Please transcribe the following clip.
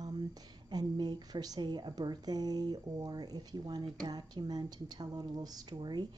and make for, say, a birthday, or if you want to document and tell a little story.